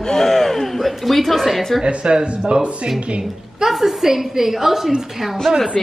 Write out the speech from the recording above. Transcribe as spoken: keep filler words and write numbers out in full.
Will you tell us the answer? It says boat, boat sinking. sinking. That's the same thing. Oceans count. No, it's